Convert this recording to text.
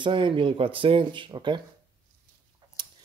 100, 1400, ok?